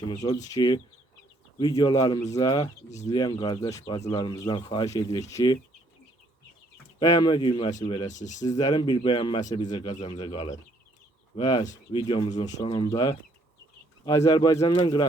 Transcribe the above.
Odur ki, videolarımıza izləyən qardaş bacılarımızdan xahiş edirik ki, bəyənmə düyməsi verəsiniz. Sizlərin bir bəyənməsi bizə qazanca qalır. Və videomuzun sonunda Azərbaycandan qıraq.